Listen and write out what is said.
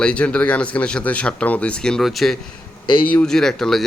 Legendary গান স্কিনের সাথে 7টার মতো স্কিন রয়েছে। এই ইউজির একটা।